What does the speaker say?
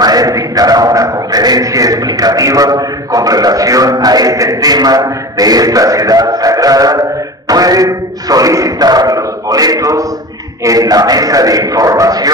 Ismael dictará una conferencia explicativa con relación a este tema de esta ciudad sagrada. Pueden solicitar los boletos en la mesa de información.